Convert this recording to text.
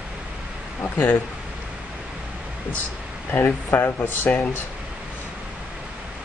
Okay, it's 95%.